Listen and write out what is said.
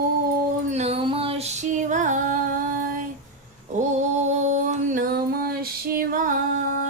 ओम नमः शिवाय, ओम नमः शिवाय.